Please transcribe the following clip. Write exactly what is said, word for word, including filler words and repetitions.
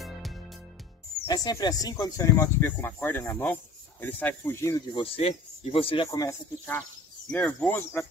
É sempre assim quando seu animal te vê com uma corda na mão, ele sai fugindo de você e você já começa a ficar nervoso para